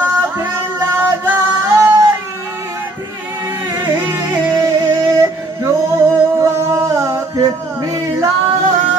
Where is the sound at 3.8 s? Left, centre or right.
Right.